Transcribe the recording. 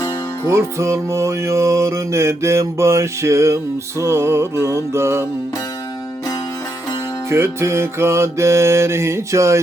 Kurtulmuyor neden başım sorundan. Kötü kader hiç.